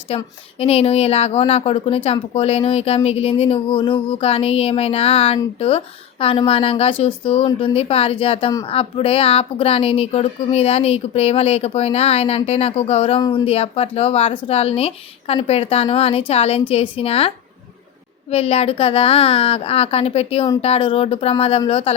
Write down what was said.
ఇష్టం. నేను ఎలాగో నా కొడుకుని చంపుకోలేను. ఇక మిగిలింది నువ్వు. నువ్వు కానీ ఏమైనా అంటూ అనుమానంగా చూస్తూ ఉంటుంది పారిజాతం. అప్పుడే ఆపు గ్రాని, నీ కొడుకు మీద నీకు ప్రేమ లేకపోయినా ఆయన అంటే నాకు గౌరవం ఉంది. అప్పట్లో వారసురాల్ని కనిపెడతాను అని ఛాలెంజ్ చేసిన వెళ్ళాడు కదా, ఆ కనిపెట్టి ఉంటాడు. రోడ్డు ప్రమాదంలో తల.